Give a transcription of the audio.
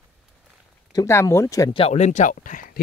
Chúng ta muốn chuyển chậu lên chậu thì.